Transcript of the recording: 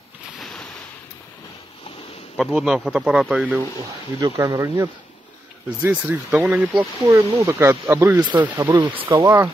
Подводного фотоаппарата или видеокамеры нет. Здесь риф довольно неплохой, ну такая обрывистая, обрыв скала.